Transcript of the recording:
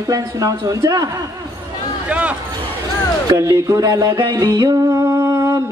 Line सुनाउँछु, हुन्छ? कसले कुरा लगाइदियो।